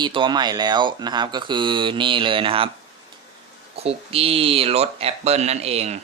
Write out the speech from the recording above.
ตัวใหม่แล้วนะครับ ก็คือนี่เลยนะครับ คุกกี้รสแอปเปิลนั่นเอง